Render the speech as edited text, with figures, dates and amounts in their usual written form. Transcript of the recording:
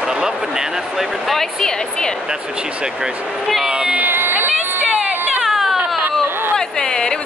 But I love banana flavored things. Oh, I see it, I see it. That's what she said, Grace. I missed it! No! What was it? It was